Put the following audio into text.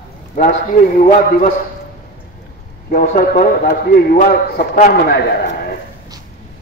राष्ट्रीय युवा दिवस के अवसर पर राष्ट्रीय युवा सप्ताह मनाया जा रहा है।